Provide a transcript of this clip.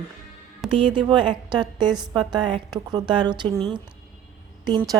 দিয়ে দিব একটা তেজপাতা, এক টুকরো দারুচিনি, 3-4।